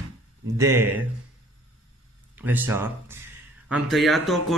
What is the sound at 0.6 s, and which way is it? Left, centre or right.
Speech, centre.